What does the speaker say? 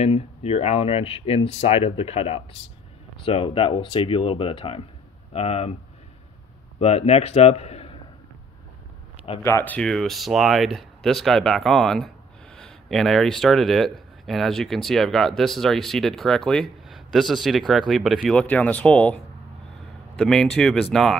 In your Allen wrench inside of the cutouts. So that will save you a little bit of time. But next up, I've got to slide this guy back on, and I already started it. And as you can see, I've got this is already seated correctly. This is seated correctly, but if you look down this hole, the main tube is not.